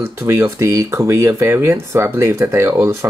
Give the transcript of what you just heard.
Three of the Korea variants, so I believe that they are all from